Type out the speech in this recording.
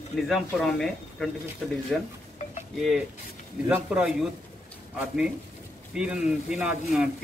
Nizampura में 25th division, ये Nizampura youth आदमी तीन।